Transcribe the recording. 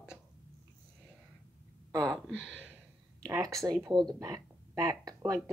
I actually pulled it back like